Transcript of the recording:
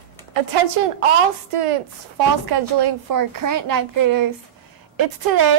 Attention all students, fall scheduling for current ninth graders. It's today.